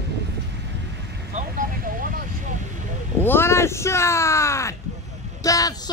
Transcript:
What a shot! That's